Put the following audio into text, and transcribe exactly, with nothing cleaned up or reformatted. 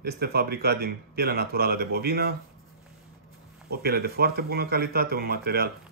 Este fabricat din piele naturală de bovină, o piele de foarte bună calitate, un material.